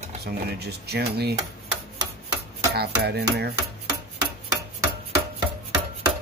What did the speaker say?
So I'm going to just gently tap that in there.